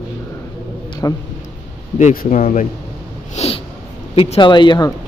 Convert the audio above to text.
हम देख सका भाई। पीछा भाई यहाँ।